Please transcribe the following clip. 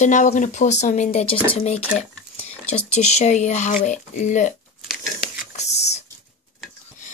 So now we're going to pour some in there just to show you how it looks.